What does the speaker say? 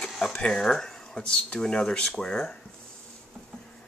A pair. Let's do another square.